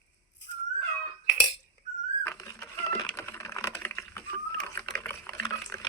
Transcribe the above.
(no speech)